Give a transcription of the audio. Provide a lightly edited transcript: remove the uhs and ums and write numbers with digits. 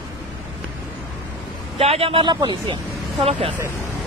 Ya va a llamar la policía. Eso es lo que hacer.